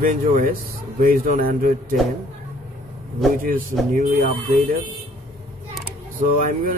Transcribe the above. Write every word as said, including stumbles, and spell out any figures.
Revenge O S based on Android ten, which is newly updated. So I'm gonna